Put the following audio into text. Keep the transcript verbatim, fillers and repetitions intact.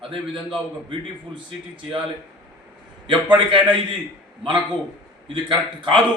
అదేవిధంగా ఒక beautiful city చేయాలి. ఎప్పటికైనా ఇది మనకు ఇది కరెక్ట్ కాదు.